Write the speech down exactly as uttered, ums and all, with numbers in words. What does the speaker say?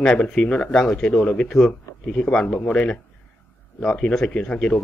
Này bàn phím nó đang ở chế độ là viết thường, thì khi các bạn bấm vào đây này, đó thì nó sẽ chuyển sang chế độ.